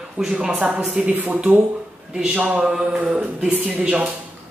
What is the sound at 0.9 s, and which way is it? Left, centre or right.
Speech, right.